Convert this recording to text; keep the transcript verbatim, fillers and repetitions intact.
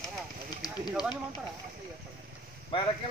Gawane motor asli ya. Mereknya.